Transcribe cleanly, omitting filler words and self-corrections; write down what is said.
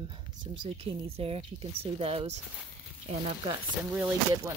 Some zucchinis there, if you can see those. And I've got some really good ones.